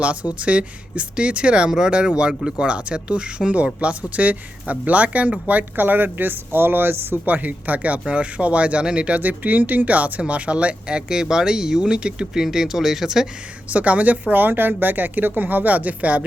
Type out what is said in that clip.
Plus হচ্ছে স্টিচের embroidery ওয়ার্কগুলি করা আছে, এত সুন্দর। প্লাস হচ্ছে black and white কালারের dress always super hit থাকে, আপনারা সবাই জানেন। এটার যে প্রিন্টিংটা আছে মাশাআল্লাহ একেবারেই ইউনিক একটি প্রিন্টিং চলে এসেছে। সো কামিজের front and back একই রকম হবে, আর যে ফ্যাব্রিক।